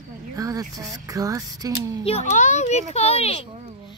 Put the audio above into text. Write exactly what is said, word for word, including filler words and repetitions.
Oh, that's disgusting. You're all recording.